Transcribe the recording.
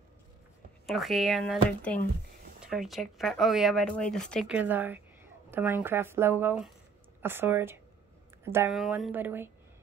Okay, another thing to our check pack. Oh yeah, by the way, the stickers are the Minecraft logo, a sword, a diamond one, by the way.